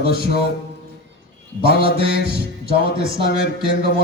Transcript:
সদস্য, বাংলাদেশ জামাত ইসলামের কেন্দ্র।